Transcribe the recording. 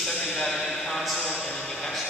Second Vatican Council and in the